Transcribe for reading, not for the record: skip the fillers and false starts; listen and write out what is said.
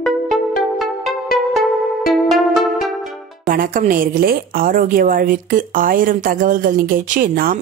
வணக்கம் நேயர்களே, ஆரோக்கிய வாழ்விற்கு 1000 தகவல்கள் நிகழ்ச்சி நாம்.